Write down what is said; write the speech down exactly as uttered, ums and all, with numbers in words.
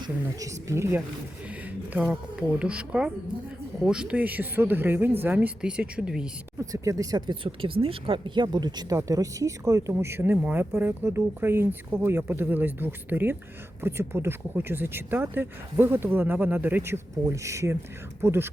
Що вона чи з пір'я? Так, подушка коштує шістсот гривень замість тисячі двохсот. Ну, це п'ятдесят відсотків знижка. Я буду читати російською, тому що немає перекладу українського. Я подивилась з двох сторін. Про цю подушку хочу зачитати. Виготовлена вона, до речі, в Польщі. Подушка.